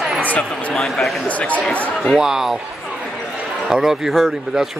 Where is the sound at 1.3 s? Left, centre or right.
Left.